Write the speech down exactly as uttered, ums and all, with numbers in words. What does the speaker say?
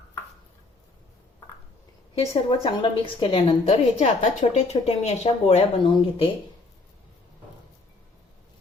हे सर्व चांगलं मिक्स केल्यानंतर ह्याच्या आता छोटे छोटे मी अशा गोळ्या बनवून घेते.